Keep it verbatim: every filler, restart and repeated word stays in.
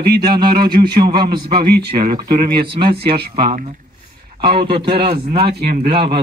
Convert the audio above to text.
Dawida narodził się wam Zbawiciel, którym jest Mesjasz Pan. A oto teraz znakiem dla was.